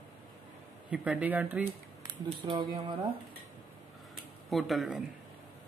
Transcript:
Hepatic artery, दूसरा हो गया हमारा पोर्टल when.